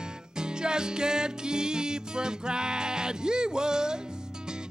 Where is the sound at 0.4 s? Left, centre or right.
Right.